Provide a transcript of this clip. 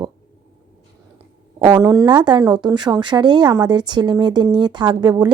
অনন্যা তার নতুন সংসারে আমাদের ছেলে মেয়েদের নিয়ে থাকবে বলে।